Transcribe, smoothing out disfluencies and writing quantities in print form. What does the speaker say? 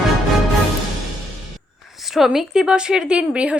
শ্রমিক দিবসের দিন।